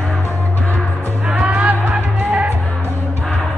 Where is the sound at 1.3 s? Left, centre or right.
Right.